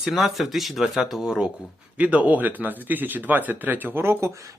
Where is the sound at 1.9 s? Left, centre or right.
Right.